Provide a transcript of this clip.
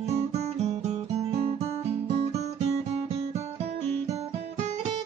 (no speech)